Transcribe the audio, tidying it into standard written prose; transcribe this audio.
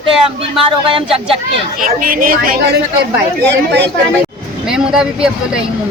हम बीमार हो गए, हम जग जग के। Mahmuda Bibi Abdul Rahim.